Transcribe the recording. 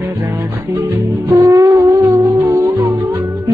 రాశి.